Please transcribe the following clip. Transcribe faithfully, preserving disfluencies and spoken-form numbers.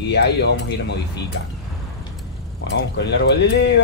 Y de ahí lo vamos a ir modificando. Bueno, vamos con el árbol de levas.